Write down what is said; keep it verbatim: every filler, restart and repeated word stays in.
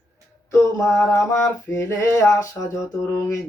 তোমার আমার ফেলে আসা যত রঙিন।